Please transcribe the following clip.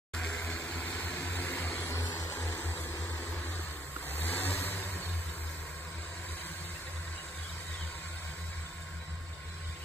(no speech)